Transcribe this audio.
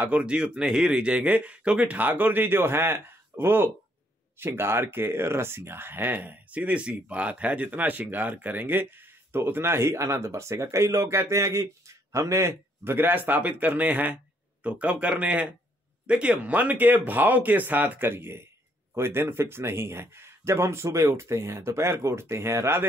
ठाकुर जी उतने ही रीझेंगे, क्योंकि ठाकुर जी जो हैं वो श्रृंगार के रसिया हैं। सीधी सी बात है, जितना श्रृंगार करेंगे तो उतना ही आनंद बरसेगा। कई लोग कहते हैं कि हमने विग्रह स्थापित करने हैं तो कब करने हैं? देखिए, मन के भाव के साथ करिए, कोई दिन फिक्स नहीं है। जब हम सुबह उठते हैं, दोपहर को उठते हैं, राधे।